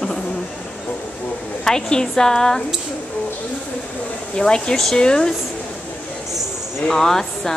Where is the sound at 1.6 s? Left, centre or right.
Centre.